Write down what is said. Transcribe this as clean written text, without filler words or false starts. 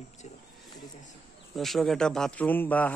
দর্শক, এটা বাথরুম বা।